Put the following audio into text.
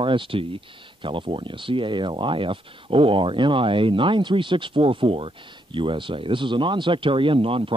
California, California, 93644, USA. This is a non-sectarian, non-profit.